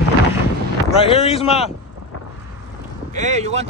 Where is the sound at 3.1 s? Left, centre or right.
Centre.